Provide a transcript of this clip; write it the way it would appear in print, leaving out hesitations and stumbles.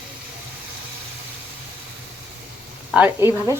আর এইভাবে।